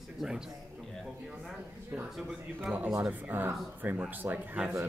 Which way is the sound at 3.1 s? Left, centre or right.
Right.